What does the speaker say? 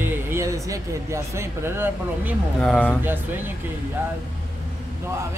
Ella decía que sentía sueño, pero era por lo mismo. Sentía sueño que ya no, a ver.